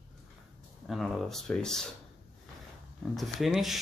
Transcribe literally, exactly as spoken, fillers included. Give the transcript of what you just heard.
And a lot of space. And to finish,